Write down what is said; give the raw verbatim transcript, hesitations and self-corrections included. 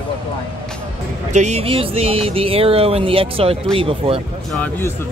So you've used the, the Aero and the X R three before? No, I've used the